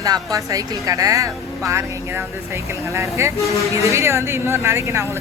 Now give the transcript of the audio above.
இந்த அப்பா சைக்கிள் கடை பாருங்கள். இங்கே தான் வந்து சைக்கிளுங்கெல்லாம் இருக்குது. இந்த வீடியோ வந்து இன்னொரு நாளைக்கு நான் உங்களுக்கு.